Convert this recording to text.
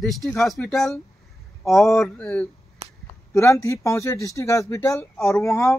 District hospital और तुरंत ही पहुंचे डिस्ट्रिक्ट हॉस्पिटल और वहां।